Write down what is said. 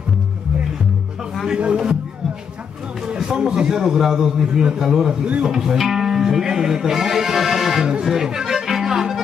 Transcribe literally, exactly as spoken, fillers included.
Estamos a cero grados, ni frío ni calor, así que estamos ahí. Si se fijan en el termómetro, estamos en el cero.